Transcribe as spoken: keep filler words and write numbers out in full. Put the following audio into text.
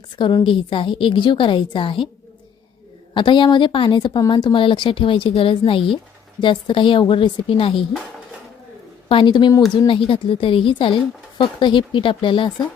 Mix करून घ्यायचं आहे, एकजीव करायचं आहे. आता यामध्ये पाण्याचं प्रमाण तुम्हाला लक्षात ठेवायची गरज नाही आहे, जास्त काही अवघड रेसिपी नाही ही. पाणी तुम्ही मोजून नाही घातलं तरीही चालेल, फक्त हे पीठ आपल्याला असं.